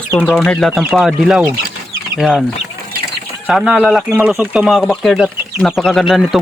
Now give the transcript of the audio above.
Stone roundhead, lahat ng paa, dilaw. Ayan. Sana lalaking malusog to mga kabakyard at napakaganda nitong.